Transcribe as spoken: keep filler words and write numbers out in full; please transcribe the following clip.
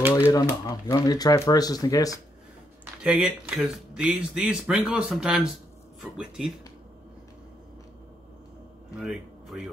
Well, you don't know, huh? You want me to try first, just in case? Take it, because these, these sprinkles sometimes, for, with teeth. Ready for you.